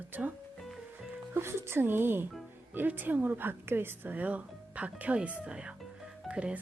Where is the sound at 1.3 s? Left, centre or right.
Right.